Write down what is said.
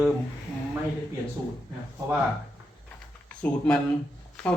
มไม่ได้เปลี่ยนสูตรนะครับเพราะว่า สูตรมันเข้า